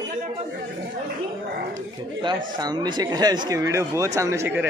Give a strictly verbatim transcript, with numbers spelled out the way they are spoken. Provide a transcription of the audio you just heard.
कितना सामने से करा इसके वीडियो, बहुत सामने से करा।